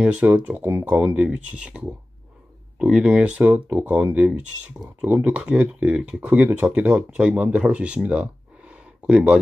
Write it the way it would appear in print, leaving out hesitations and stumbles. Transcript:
해서 조금 가운데 위치시키고 또 이동해서 또 가운데 위치시키고 조금 더 크게 해도 돼요. 이렇게 크게도 작게도 자기 마음대로 할 수 있습니다. 그리고.